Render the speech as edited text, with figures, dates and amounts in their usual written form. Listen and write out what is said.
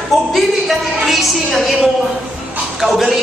Ug dili gani pleasing ang imong kaugalingon.